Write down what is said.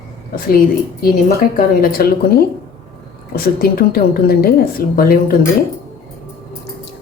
అసలు ఇది ఈ నిమ్మకాయ కారం ఇలా చల్లుకుని అసలు తింటుంటే ఉంటుందండి, అసలు భలే ఉంటుంది.